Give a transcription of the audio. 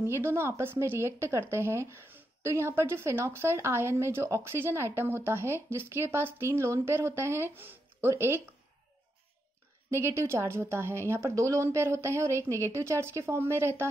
ये दोनों आपस में रिएक्ट करते हैं तो यहाँ पर जो फेनॉक्साइड आयन में जो ऑक्सीजन एटम होता है जिसके पास 3 लोन पेयर होते हैं और एक नेगेटिव चार्ज होता है, यहाँ पर 2 लोन पेयर होते हैं और एक नेगेटिव चार्ज के फॉर्म में रहता।